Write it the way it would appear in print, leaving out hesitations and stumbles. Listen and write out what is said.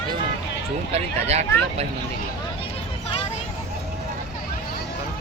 Zoom કરીને ધજા આખી લો, પછી મંદિર લો.